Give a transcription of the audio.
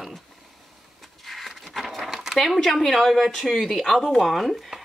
Then we're jumping over to the other one.